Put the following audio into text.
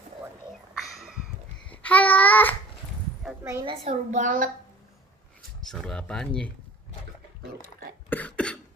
Halo. Mainnya seru banget. Seru apanya?